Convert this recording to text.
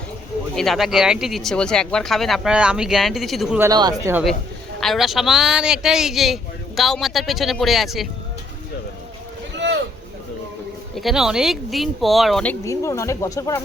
এই দাদা গ্যারান্টি দিচ্ছে, বলছে একবার খাবেন আপনারা, আমি গ্যারান্টি দিচ্ছি দুপুরবেলাও আসতে হবে। আর ওরা সমান একটা এই যে গাও মাতার পেছনে পড়ে আছে। এখানে অনেক দিন পর, অনেক দিন বলুন, অনেক বছর পর।